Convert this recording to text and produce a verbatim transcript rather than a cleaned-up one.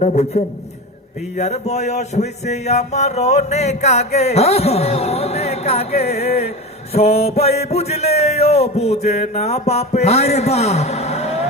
বলছেন। বিয়ার বয়স হইছে আমার অনেক আগে, আহা। অনেক আগে, সবাই বুঝলে ও বুঝে না বাপে। আরে বাপ।